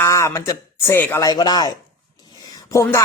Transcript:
มันจะเสกอะไรก็ได้ ผมถาม